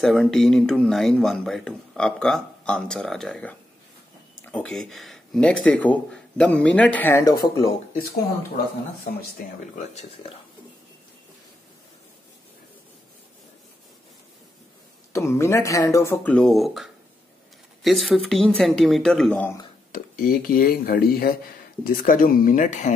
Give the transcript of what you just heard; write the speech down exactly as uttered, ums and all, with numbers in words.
Seventeen into nine one by two आपका answer आ जाएगा। Okay, next देखो the minute hand of a clock, इसको हम थोड़ा सा ना समझते हैं बिल्कुल अच्छे से जरा। तो minute hand of a clock is fifteen centimetre long. तो एक ये घड़ी है जिसका जो मिनट हैंड।